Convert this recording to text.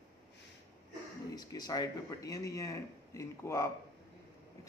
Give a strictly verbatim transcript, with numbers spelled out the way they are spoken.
इसके साइड पे पट्टियाँ दी हैं, इनको आप।